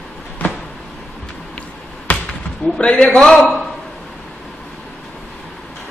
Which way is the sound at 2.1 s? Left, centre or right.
Left.